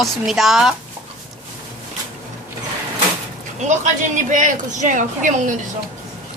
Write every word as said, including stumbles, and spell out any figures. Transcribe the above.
먹었습니다. 이거까지 한 입에 그 수정이가 크게 먹는 데서.